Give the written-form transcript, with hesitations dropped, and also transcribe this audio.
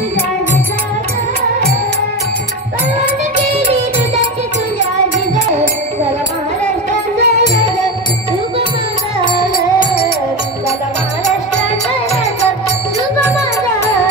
परवान केली दुधाची तुझ्या जिजा, झाला महाराष्ट्राचा राजा शुभ माझा, झाला महाराष्ट्राचा राजा शुभ माझा.